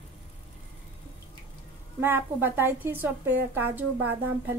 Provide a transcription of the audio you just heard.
मैं आपको बताई थी सब काजू बादाम।